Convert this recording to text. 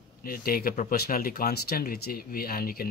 Take a proportionality constant, and you can